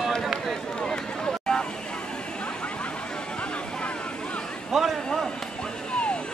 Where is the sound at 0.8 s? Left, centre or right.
Centre.